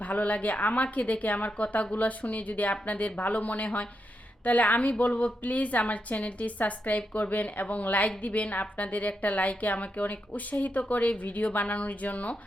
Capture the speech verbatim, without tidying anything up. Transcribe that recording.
ভালো লাগে, আমাকে দেখে আমার কথাগুলো শুনে যদি আপনাদের ভালো মনে হয়, তাহলে আমি বলবো প্লিজ আমার চ্যানেলটি সাবস্ক্রাইব করবেন এবং লাইক দিবেন। আপনাদের একটা লাইকে আমাকে অনেক উৎসাহিত করে ভিডিও বানানোর জন্য।